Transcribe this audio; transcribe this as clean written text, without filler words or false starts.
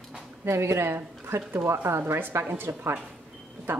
Then we're gonna put the rice back into the pot. Put that.